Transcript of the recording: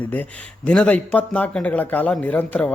ದಿನದ 24 ಗಂಟೆಗಳ ಕಾಲ ನಿರಂತರವಾಗಿ.